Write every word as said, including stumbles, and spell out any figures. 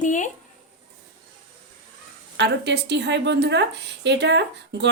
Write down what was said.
নিয়ে আরও টেস্টি হয় বন্ধুরা এটা।